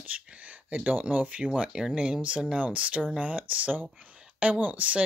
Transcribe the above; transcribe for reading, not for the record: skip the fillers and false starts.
I don't know if you want your names announced or not, so I won't say.